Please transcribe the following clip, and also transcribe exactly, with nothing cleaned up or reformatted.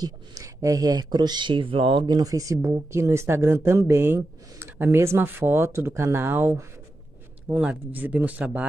R R Crochê Vlog, no Facebook, no Instagram também. A mesma foto do canal. Vamos lá ver meus trabalhos.